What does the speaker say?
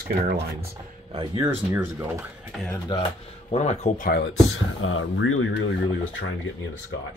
Airlines years and years ago, and one of my co-pilots really, really, really was trying to get me into Scotch.